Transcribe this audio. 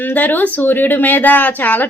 అందరూ సూర్యుడి మీద చాలా.